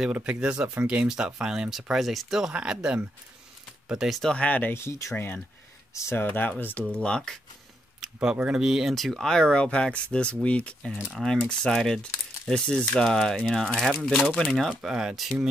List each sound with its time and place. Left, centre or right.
0.0 s speech: centre
4.2 s speech: centre
4.7 s speech: left
5.1 s speech: left
6.2 s speech: left
7.0 s speech: centre
8.0 s speech: centre